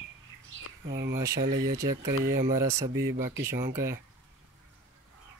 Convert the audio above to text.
और माशाल्लाह ये चेक करें, ये हमारा सभी बाकी शौक़ है।